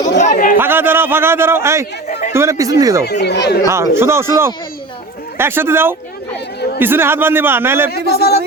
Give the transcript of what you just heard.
ফাঁকা দাঁড়াও, ফাঁকা দাঁড়াও। এই তুমি না পিছন দিকে যাও। হ্যাঁ, শুধাও শুধাও, একসাথে যাও, পিছনে হাত বান্ধিবা, নাহলে।